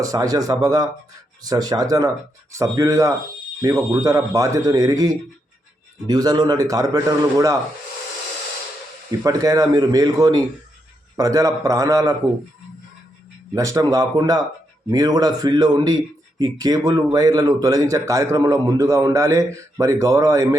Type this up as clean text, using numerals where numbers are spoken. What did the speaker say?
శాసనసభగా, శాసన సభ్యులుగా మీ యొక్క గురుతర బాధ్యతను ఎరిగి డివిజన్లో ఉన్నటువంటి కార్పొరేటర్లు కూడా ఇప్పటికైనా మీరు మేల్కొని ప్రజల ప్రాణాలకు నష్టం కాకుండా మీరు కూడా ఫీల్డ్లో ఉండి ఈ కేబుల్ వైర్లను తొలగించే కార్యక్రమంలో ముందుగా ఉండాలి. మరి గౌరవ ఎమ్మెల్యే.